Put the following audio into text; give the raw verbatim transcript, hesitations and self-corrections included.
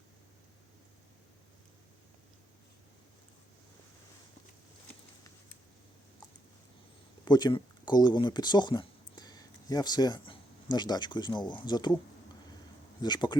Потім, коли воно підсохне, я все наждачкою знову затру, зашпаклюю.